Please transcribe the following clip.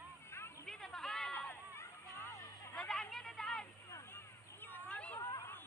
Hindi, dadaan. Dadaan nga, dadaan.